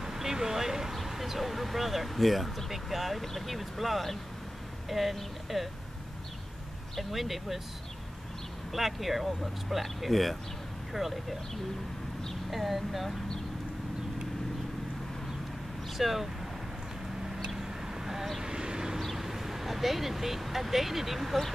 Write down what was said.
Leroy, his older brother, was a big guy, but he was blonde, and Wendy was black hair, almost black hair. Yeah. Curly hair. And so I dated him hoping.